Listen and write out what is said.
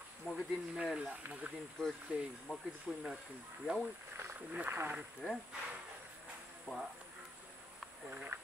Mwekid en mehla, mwekid en birthday, mwekid pwe me kin wiawi, e mie kahrepe, pwe.